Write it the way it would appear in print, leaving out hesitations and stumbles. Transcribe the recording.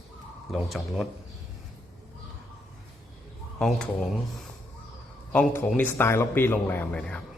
โรงจอดรถ ห้องโถง ห้องโถงนี่สไตล์ล็อบบี้โรงแรมเลยนะครับ